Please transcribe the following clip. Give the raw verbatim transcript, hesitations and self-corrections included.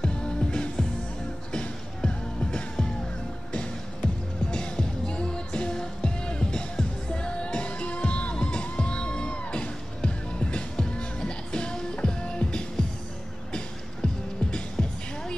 You were too afraid to tell her what you want, want. And that's how it works. That's how you.